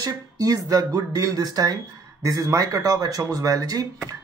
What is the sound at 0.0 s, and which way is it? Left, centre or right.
Speech, right.